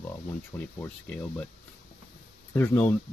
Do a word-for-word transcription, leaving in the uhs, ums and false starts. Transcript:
uh, one twenty-four scale, but there's no